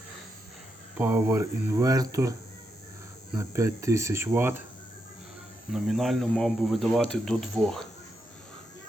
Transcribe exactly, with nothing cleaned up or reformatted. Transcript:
Power Inverter на п'ять тисяч ват. Номінально мав би видавати до двох.